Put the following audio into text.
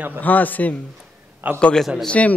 हाँ, सेम। आपको कैसा लगा? सेम।